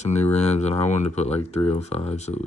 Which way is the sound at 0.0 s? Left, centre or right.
Centre.